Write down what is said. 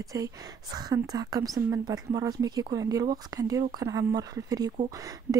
اتاي، سخنت هكا مسمن. بعض المرات ملي كيكون عندي الوقت كنديرو كنعمر في الفريكو.